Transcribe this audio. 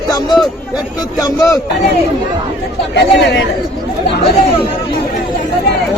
50, 850.